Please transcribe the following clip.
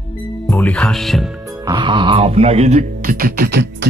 মৌলিক হাসছেন। আপনাকে যে।